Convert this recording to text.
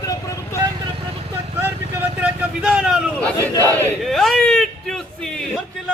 కేంద్ర ప్రభుత్వ కార్మిక వ్యతిరేక విధానాలు. ఏఐటియుసి.